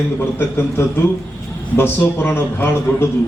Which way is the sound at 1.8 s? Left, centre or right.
Left.